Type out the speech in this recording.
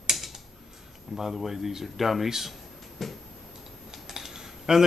And by the way, these are dummies. And